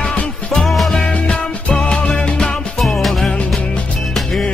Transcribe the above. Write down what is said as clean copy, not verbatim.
I'm falling, I'm falling, I'm falling.